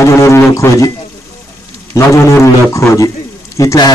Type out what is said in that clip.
Nagyon örülök, hogy itt lehet.